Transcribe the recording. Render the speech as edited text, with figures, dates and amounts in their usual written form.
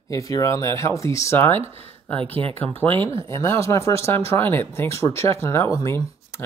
If you're on that healthy side, I can't complain. And that was my first time trying it. Thanks for checking it out with me.